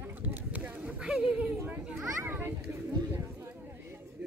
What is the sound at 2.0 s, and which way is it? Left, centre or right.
Speech, right.